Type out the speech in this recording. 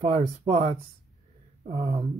5 spots.